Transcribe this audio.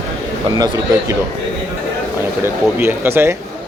50 रुपये किलो. आणि इकडे कोबी आहे. कसं आहे?